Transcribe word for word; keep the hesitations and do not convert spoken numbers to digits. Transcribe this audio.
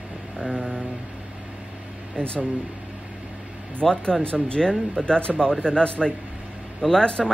Uh, and some vodka and some gin, but that's about it. And that's like the last time.